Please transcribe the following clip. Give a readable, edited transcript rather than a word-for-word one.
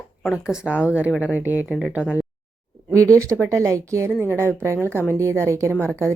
ഉണക്ക സ്രാവ് കറി ഇവിടെ റെഡി ആയിട്ടുണ്ട് കേട്ടോ. നല്ല വീഡിയോ ഇഷ്ടപ്പെട്ടാൽ ലൈക്ക് ചെയ്യാനും നിങ്ങളുടെ അഭിപ്രായങ്ങൾ കമൻറ്റ് ചെയ്ത് അറിയിക്കാനും മറക്കാതെ.